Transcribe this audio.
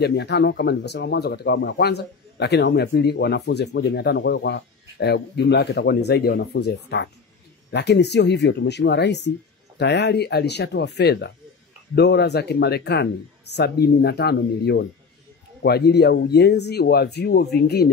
500 kama nilivyosema mwanzo katika awamu ya kwanza, lakini awamu ya pili wanafunzi 1500. Kwa hiyo kwa jumla yake itakuwa ni zaidi ya wanafunzi 3000. Lakini sio hivyo tu, Mheshimiwa Rais tayari alishatoa fedha dola za Kimarekani 75 milioni kwa ajili ya ujenzi wa vyuo vingine.